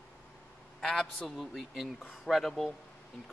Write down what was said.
Absolutely incredible,